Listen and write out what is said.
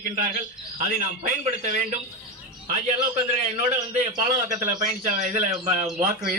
இருக்கின்றார்கள். அதை நாம் பயன்படுத்த வேண்டும். ஆஜியார்லாம் உட்காந்துருக்க என்னோட வந்து பாலவாக்கத்தில் பயணிச்ச இதில் வாக்கு.